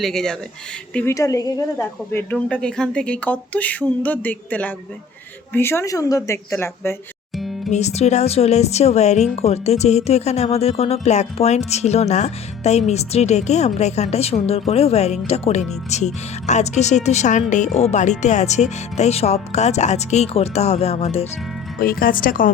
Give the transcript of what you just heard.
লেগে যাবে। টিভিটা লেগে গেলে দেখো বেডরুমটাকে এখান থেকে কত সুন্দর দেখতে লাগবে, ভীষণ সুন্দর দেখতে লাগবে। মিস্ত্রিরাও চলে এসছে ওয়্যারিং করতে। যেহেতু এখানে আমাদের কোনো প্লাগ পয়েন্ট ছিল না, তাই মিস্ত্রি ডেকে আমরা এখানটায় সুন্দর করে ওয়্যারিংটা করে নিচ্ছি। আজকে সেহেতু সানডে, ও বাড়িতে আছে, তাই সব কাজ আজকেই করতে হবে আমাদের। ওই কাজটা।